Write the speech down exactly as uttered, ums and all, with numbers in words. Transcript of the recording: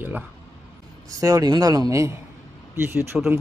了。四幺零的冷媒必须抽真。